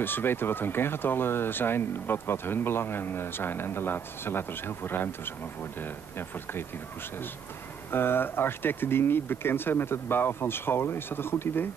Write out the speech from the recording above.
Ze weten wat hun kengetallen zijn, wat hun belangen zijn. En ze laten dus heel veel ruimte, zeg maar, voor het creatieve proces. Architecten die niet bekend zijn met het bouwen van scholen, is dat een goed idee?